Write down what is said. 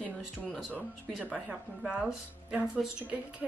Lige nede i stuen, og så spiser jeg bare her på mit værelse. Jeg har fået et stykke æggekage.